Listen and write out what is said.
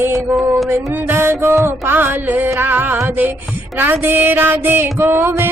Govind Gopal Radhe Radhe Radhe Govind.